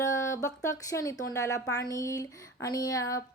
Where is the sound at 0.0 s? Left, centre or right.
Centre.